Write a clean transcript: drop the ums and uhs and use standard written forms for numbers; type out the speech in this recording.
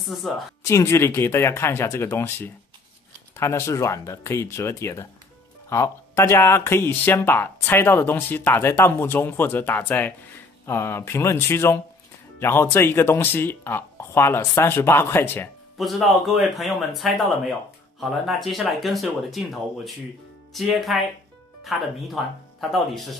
四色。近距离给大家看一下这个东西，它呢是软的，可以折叠的。好，大家可以先把猜到的东西打在弹幕中，或者打在评论区中。然后这一个东西啊，花了38块钱，不知道各位朋友们猜到了没有？好了，那接下来跟随我的镜头，我去揭开它的谜团，它到底是什